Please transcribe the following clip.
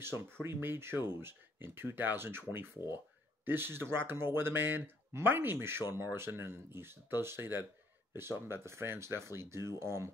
Some pretty made shows in 2024. This is the Rock and Roll Weatherman. My name is Sean Morrison, and he does say that it's something that the fans definitely do.